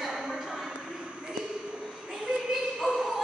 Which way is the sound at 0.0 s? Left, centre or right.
Centre.